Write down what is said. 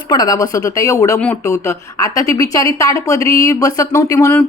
पडदा बसत होता, एवढं मोठं होतं. आता ती बिचारी ताडपदरी बसत नव्हती म्हणून.